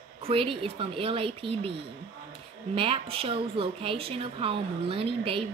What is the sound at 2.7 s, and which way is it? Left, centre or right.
A woman's voice, right.